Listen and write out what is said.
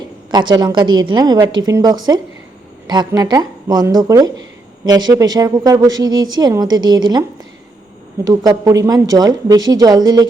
কাঁচা লঙ্কা দিয়ে দিলাম। এবার টিফিন বক্সের ঢাকনাটা বন্ধ করে গ্যাসে প্রেশার কুকার বসিয়ে দিয়েছি। এর মধ্যে দিয়ে দিলাম 2 কাপ পরিমাণ জল। বেশি জল দিলে